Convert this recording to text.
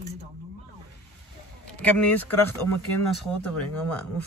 Ik heb niet eens kracht om mijn kind naar school te brengen, maar mijn